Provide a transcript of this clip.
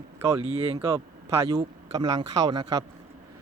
เกาหลีเองก็พายุกำลังเข้านะครับ